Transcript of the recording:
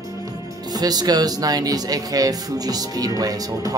Fisco's 90s, aka Fuji Speedway. So we'll